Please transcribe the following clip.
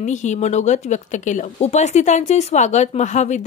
यांनीही मनोगत व्यक्त केलं. उपस्थितांचे स्वागत.